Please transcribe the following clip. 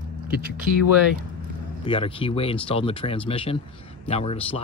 Get your keyway. We got our keyway installed in the transmission. Now we're gonna slide.